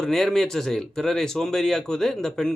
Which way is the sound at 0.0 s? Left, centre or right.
Centre.